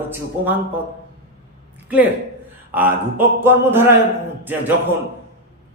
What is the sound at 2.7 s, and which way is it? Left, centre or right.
A man's voice, centre.